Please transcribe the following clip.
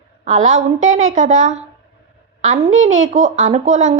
అలా ఉంటేనే కదా అన్నీ నీకు అనుకూలంగా.